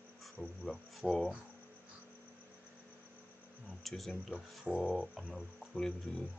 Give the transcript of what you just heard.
For block 4. I'm choosing block 4 and I'll click the.